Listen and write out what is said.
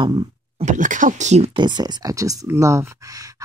But look how cute this is. I just love